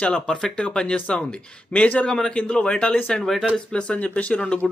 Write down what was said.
చాలా పర్ఫెక్ట్ గా పనిచేస్తూ ఉంది. మేజర్ గా మనకి ఇందులో Vitalis and Vitalis plus అని చెప్పేసి రెండు.